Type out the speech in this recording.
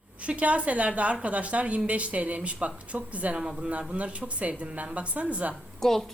Şu kaselerde arkadaşlar 25 TL'ymiş bak. Çok güzel ama bunlar. Bunları çok sevdim ben. Baksanıza. Gold.